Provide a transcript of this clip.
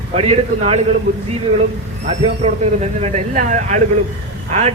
പണിയെടുക്കുന്ന ആളുകളും ബുദ്ധിജീവികളും മാധ്യമപ്രവർത്തകരും എന്ന് വേണ്ട എല്ലാ ആളുകളും ആ.